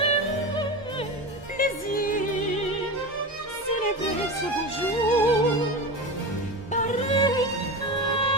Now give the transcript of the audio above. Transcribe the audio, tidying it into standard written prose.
Plaisir, célébrer ce beau jour. Pareil.